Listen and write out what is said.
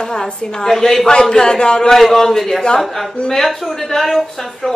Här sina Jag är van vid det. Jag är van vid det. Ja. Så att, men jag tror det där är också en fråga.